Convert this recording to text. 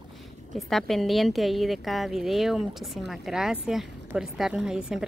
Que está pendiente ahí de cada video. Muchísimas gracias por estarnos ahí siempre.